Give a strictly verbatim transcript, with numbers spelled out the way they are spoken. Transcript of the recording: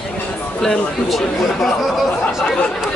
Flemme.